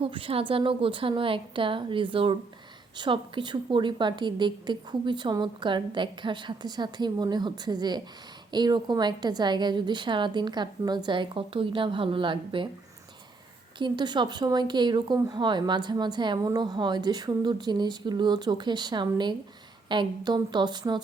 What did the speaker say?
খুব সাজানো গোছানো একটা রিসোর্ট, সব কিছু পরিপাটি, দেখতে খুবই চমৎকার। দেখার সাথে সাথেই মনে হচ্ছে যে এইরকম একটা জায়গায় যদি সারাদিন কাটানো যায় কতই না ভালো লাগবে। কিন্তু সবসময় কি এইরকম হয়? মাঝে মাঝে এমনও হয় যে সুন্দর জিনিসগুলো চোখের সামনে একদম তছনছ।